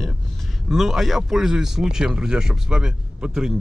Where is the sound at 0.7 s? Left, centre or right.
Centre.